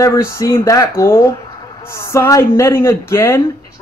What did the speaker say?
Never seen that goal. Side netting again.